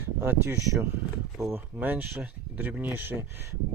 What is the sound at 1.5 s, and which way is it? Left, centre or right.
Speech, right.